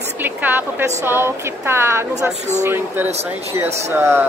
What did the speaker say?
Explicar para o pessoal que está nos assistindo. Acho interessante essa